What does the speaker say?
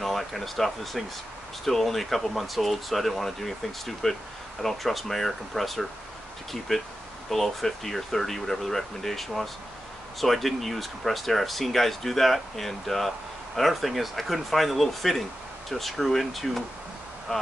All that kind of stuff. This thing's still only a couple months old, so I didn't want to do anything stupid. I don't trust my air compressor to keep it below 50 or 30, whatever the recommendation was. So I didn't use compressed air. I've seen guys do that, and another thing is I couldn't find the little fitting to screw into.